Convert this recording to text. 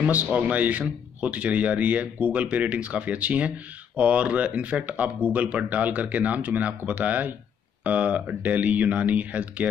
Famous organisation होती चली जा रही है। गूगल पे रेटिंग्स काफ़ी अच्छी हैं और इनफैक्ट आप गूगल पर डाल करके नाम जो मैंने आपको बताया, दिल्ली यूनानी हेल्थ केयर।